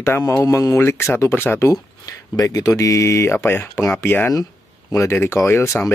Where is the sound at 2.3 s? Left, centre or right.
Left.